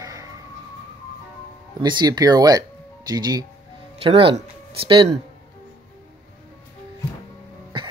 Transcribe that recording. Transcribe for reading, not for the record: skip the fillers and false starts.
Let me see a pirouette, Gigi. Turn around. Spin.